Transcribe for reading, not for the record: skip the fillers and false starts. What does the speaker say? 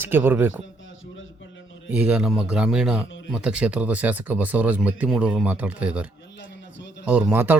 ಬರಬೇಕು. ಈಗ ನಮ್ಮ ಗ್ರಾಮೀಣ ಮತಕ್ಷೇತ್ರದ ಶಾಸಕ ಬಸವರಾಜ್ ಮತ್ತಿಮೂಡವರು ಮಾತಾಡ್ತಾ ಇದ್ದಾರೆ. ಅವ್ರು ಮಾತಾಡ.